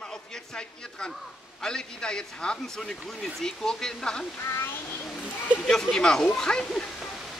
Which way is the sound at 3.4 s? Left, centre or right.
Centre.